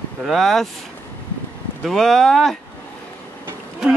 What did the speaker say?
Раз, два.